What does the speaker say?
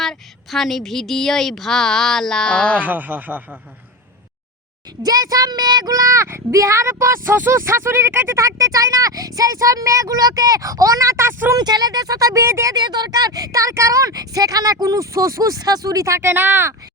Funny ভিডিওই ভালা। আহা হা হা হা হা। যেসব মেয়েগুলা বিহার পর শ্বশুর শাশুড়ির কাছে থাকতে চায় না, সেই সব মেয়েগুলোকে অনাথ আশ্রম ছেলেদের সাথে বিয়ে দিয়ে দিয়ে দরকার। তার কারণ সেখানে কোনো শ্বশুর শাশুড়ি থাকে না।